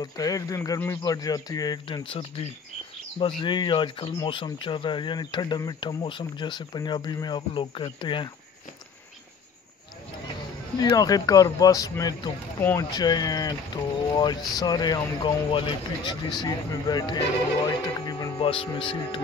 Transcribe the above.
होता है। एक दिन गर्मी पड़ जाती है, एक दिन सर्दी, बस यही आजकल मौसम चल रहा है, यानी ठंडा मीठा मौसम जैसे पंजाबी में आप लोग कहते हैं। जी आखिरकार बस में तो पहुंच आए हैं। तो आज सारे हम गांव वाले पिछली सीट में बैठे हैं और आज तकरीबन बस में सीट।